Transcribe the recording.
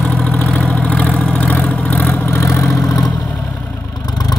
(no speech)